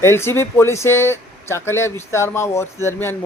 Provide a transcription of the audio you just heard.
LCB પોલીસે ચાકલિયા વિસ્તારમાં watch દરમિયાન.